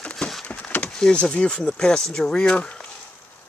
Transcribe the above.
Here's a view from the passenger rear.